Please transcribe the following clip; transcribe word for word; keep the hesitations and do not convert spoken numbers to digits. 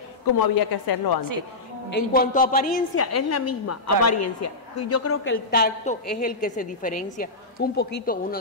Como había que hacerlo antes. Sí. En cuanto a apariencia, es la misma Claro. apariencia. Yo creo que el tacto es el que se diferencia un poquito uno.